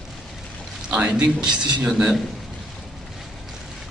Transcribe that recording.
아, 엔딩 키스신이었나요?